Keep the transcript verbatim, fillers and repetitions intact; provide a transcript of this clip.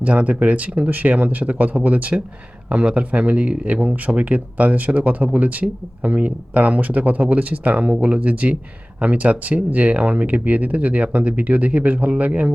জানাতে পেরেছি, কিন্তু সে আমাদের সাথে কথা বলেছে। আমরা তার ফ্যামিলি এবং সবাইকে তাদের সাথে কথা বলেছি। আমি তার আম্মুর সাথে কথা বলেছি, তার আম্মু বললো যে জি, আমি চাচ্ছি যে আমার মেয়েকে বিয়ে দিতে, যদি আপনাদের ভিডিও দেখে বেশ ভালো লাগে আমি।